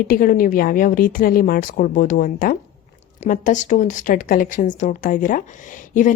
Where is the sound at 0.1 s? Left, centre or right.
Left.